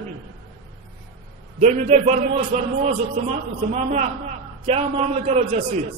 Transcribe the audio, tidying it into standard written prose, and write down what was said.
دوٚیمہِ دۄہہِ فرموس، ثمامہ، کیٛاہ معاملہٕ کرو ژےٚ سۭتۍ؟